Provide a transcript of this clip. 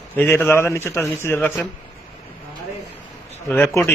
এই যে এটা যারা নিচেরটা নিচে যেটা রাখছেন র্যাপ কোটি।